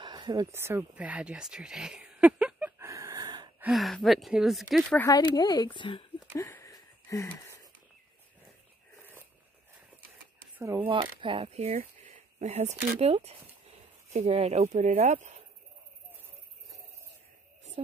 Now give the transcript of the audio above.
It looked so bad yesterday. But it was good for hiding eggs. This little walk path here my husband built. Figured I'd open it up.